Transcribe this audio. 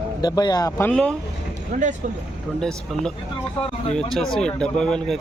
70 పనులు? రెండేసి పళ్ళు. ఇవి వచ్చేసి 70,000కి.